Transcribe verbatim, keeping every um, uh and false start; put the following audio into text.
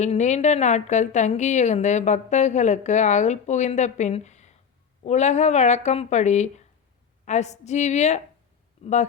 நீண்ட நாட்கள் தங்கியிருந்து பக்தர்களுக்கு அருள் புரிந்த பின் உலக வழக்கப்படி அஸ்ஜீவ்ய.